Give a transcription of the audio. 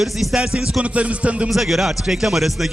İsterseniz konuklarımızı tanıdığımıza göre artık reklam arasına